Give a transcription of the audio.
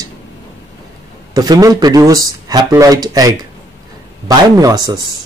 The female produces haploid egg by meiosis.